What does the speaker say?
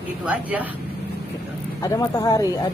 Gitu aja. Gitu. Ada matahari, ada.